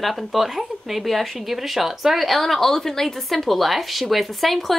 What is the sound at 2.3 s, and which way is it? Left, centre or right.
A woman's voice, centre.